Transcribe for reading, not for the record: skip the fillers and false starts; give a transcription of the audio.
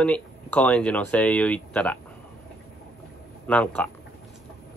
に高円寺の声優行ったら、なんか。